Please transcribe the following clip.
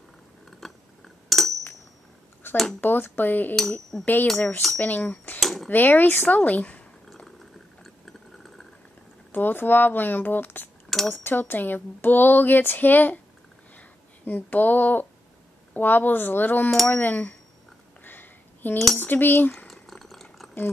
Looks like both bays are spinning very slowly. Both wobbling and both tilting. If Bull gets hit and Bull wobbles a little more than he needs to be, and